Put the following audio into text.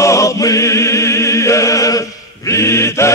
Обмиє вітер.